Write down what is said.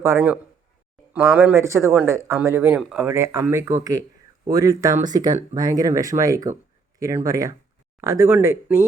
പറഞ്ഞു, മാമൻ മരിച്ചതുകൊണ്ട് അമലുവിനും അവിടെ അമ്മയ്ക്കുമൊക്കെ ഊരിൽ താമസിക്കാൻ ഭയങ്കര വിഷമായിരിക്കും. കിരൺ പറയാ, അതുകൊണ്ട് നീ